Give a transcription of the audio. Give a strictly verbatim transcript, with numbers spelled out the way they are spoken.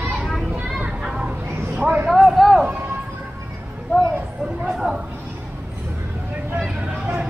Okay, go, go! Go! Kunin mo ito.